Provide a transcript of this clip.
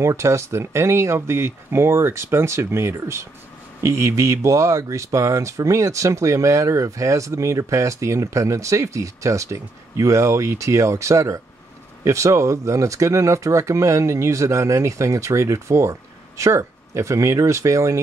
More tests than any of the more expensive meters. EEVblog responds, for me it's simply a matter of has the meter passed the independent safety testing, UL, ETL, etc. If so, then it's good enough to recommend and use it on anything it's rated for. Sure, if a meter is failing